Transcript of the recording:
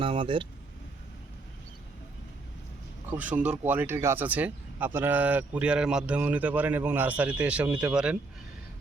আমাদের খুব সুন্দর কোয়ালিটির গাছ আছে। আপনারা কুরিয়ারের মাধ্যমেও নিতে পারেন এবং নার্সারিতে এসেও নিতে পারেন।